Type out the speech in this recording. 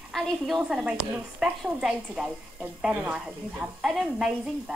And if you're celebrating your special day today, then Ben and I hope you have an amazing birthday.